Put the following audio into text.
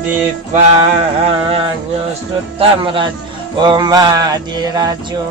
Dipanyo Sutan Rajo, Oma Dirajo.